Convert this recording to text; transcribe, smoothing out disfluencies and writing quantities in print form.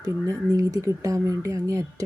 പിന്നെ നീതി കിട്ടാൻ വേണ്ടി അങ്ങേയറ്റം.